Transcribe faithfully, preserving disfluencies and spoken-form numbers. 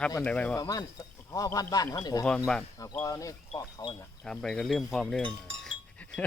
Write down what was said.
ครับอันไหนไปวะ ประมาณพ่อพันบ้านเขานี่ โอ้พรบ้าน อ่าพ่อในคอกเขาน่ะ ถามไปก็ลืมพร้อมเรื่อง